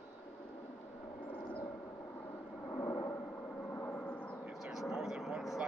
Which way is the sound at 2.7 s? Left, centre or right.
Left.